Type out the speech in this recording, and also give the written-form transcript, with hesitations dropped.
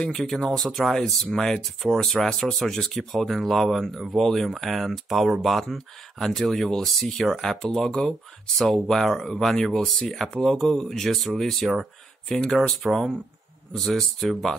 Thing you can also try is made force restart, so just keep holding low and volume and power button until you will see here Apple logo. So when you will see Apple logo, just release your fingers from these two buttons.